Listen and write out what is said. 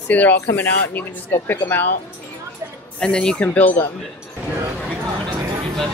See, they're all coming out, and you can just go pick them out, and then you can build them.